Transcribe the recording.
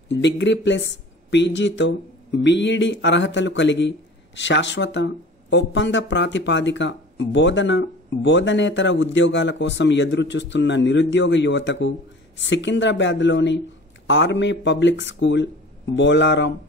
Degree plus పీజీతో BEd అర్హతలు కలిగి శాశ్వత ఒప్పంద ప్రాతిపాదిక బోధన, బోధనేతర ఉద్యోగాల కోసం ఎదురుచూస్తున్న నిరుద్యోగ యువతకు సికింద్రాబాద్లోని army public school Bolarum.